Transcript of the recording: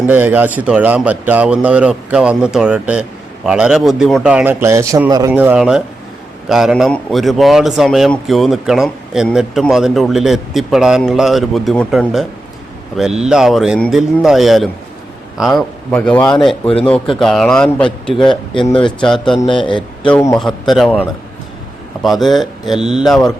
ഏകാദശി തൊഴാൻ പറ്റാവുന്നവരൊക്കെ വന്ന് തൊഴട്ടെ. വളരെ ബുദ്ധിമുട്ടാണ്, ക്ലേശം നിറഞ്ഞതാണ്. കാരണം ഒരുപാട് സമയം ക്യൂ നിൽക്കണം, എന്നിട്ടും അതിന്റെ ഉള്ളിൽ എത്തിപ്പെടാനുള്ള ഒരു ബുദ്ധിമുട്ടുണ്ട്. അപ്പോൾ എല്ലാവരും എന്തിൽ നിന്നായാലും ആ ഭഗവാനെ ഒരു നോക്ക് കാണാൻ പറ്റുക എന്ന് വെച്ചാൽ തന്നെ ഏറ്റവും മഹത്തരമാണ്. അപ്പോൾ അത് എല്ലാവർക്കും.